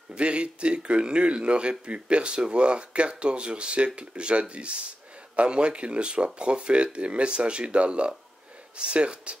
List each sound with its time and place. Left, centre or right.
0.1 s speech: right